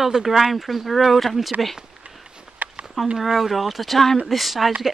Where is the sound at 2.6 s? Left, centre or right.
Right.